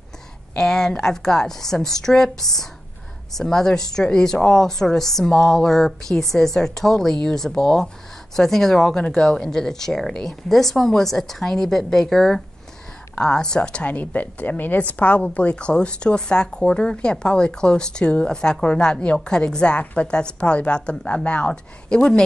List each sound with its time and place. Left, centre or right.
0.6 s a woman's voice: centre